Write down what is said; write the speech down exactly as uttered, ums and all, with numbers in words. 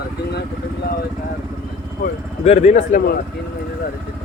Parking नाही, कुठे बी लावाय काय अडचण नाही. होय. गर्दी नसल्यामुळे. तीन महिने झाले. तिथे.